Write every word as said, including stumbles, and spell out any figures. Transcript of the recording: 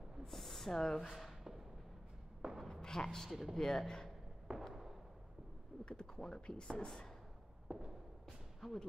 So I patched it a bit. Look at the corner pieces. I would